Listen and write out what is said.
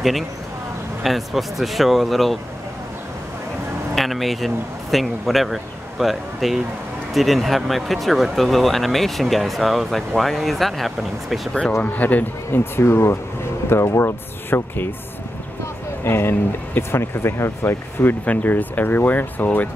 Beginning, and it's supposed to show a little animation thing, whatever, but they didn't have my picture with the little animation guy, so I was like, why is that happening, Spaceship Earth? So I'm headed into the World Showcase, and it's funny because they have like food vendors everywhere, so it